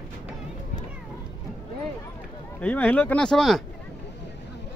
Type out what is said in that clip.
ᱦᱤᱡᱩᱜ ᱢᱮ, ᱦᱤᱞᱟᱹᱜ ᱠᱟᱱᱟ ᱥᱮ ᱵᱟᱝᱟ?